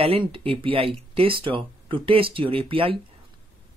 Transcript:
Talend API tester to test your API.